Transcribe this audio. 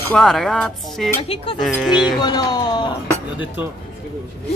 Qua ragazzi. Ma che cosa scrivono? Gli ho detto.